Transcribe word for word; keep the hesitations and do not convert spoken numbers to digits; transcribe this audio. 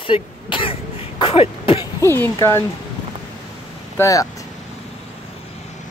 Quit peeing on that.